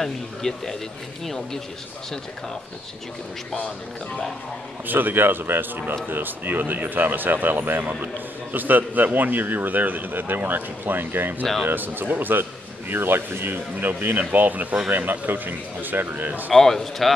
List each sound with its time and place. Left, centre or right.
0.0 s speech: centre
4.8 s a man's voice: right
12.9 s a man's voice: right
16.5 s speech: centre